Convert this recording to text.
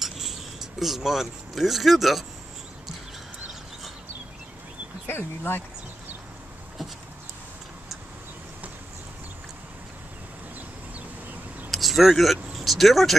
This is mine. It's good though. I feel you like it. It's very good. It's different.